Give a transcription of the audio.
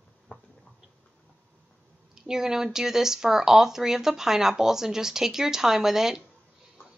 You're going to do this for all three of the pineapples and just take your time with it.